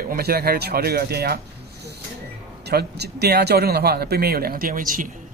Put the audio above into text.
我们现在开始调这个电压，调电压校正的话，它背面有两个电位器。